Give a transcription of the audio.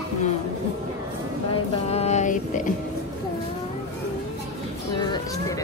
うん。バイバイって。してる。